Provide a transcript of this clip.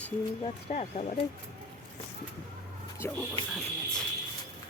শিম গাছটা একেবারে জঙ্গল হয়ে গেছে।